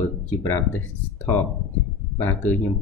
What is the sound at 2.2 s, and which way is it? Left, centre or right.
Speech, left.